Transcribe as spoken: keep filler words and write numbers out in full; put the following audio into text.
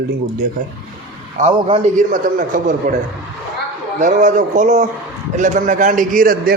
Building જ દેખાય. આવો ગાંડી ગીરમાં તમને ખબર પડે. દરવાજો ખોલો એટલે તમને ગાંડી ગીર જ દેખાય.